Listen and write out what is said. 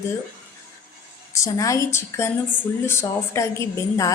ಚೆನ್ನಾಗಿ chicken full ಸಾಫ್ಟಾಗಿ ಬೆಂದ.